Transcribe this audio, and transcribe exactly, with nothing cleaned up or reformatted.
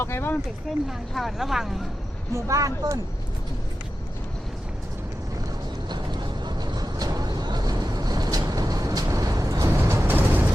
บอกไงว่ามันเป็นเส้นทางผ่านระหว่างหมู่บ้านต้น